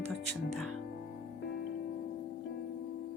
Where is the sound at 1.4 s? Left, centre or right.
Left.